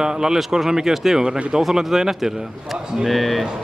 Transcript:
Lalli skorar svona mikið af stigum, verður hann ekkert óþolandi daginn eftir? Eða? Nei.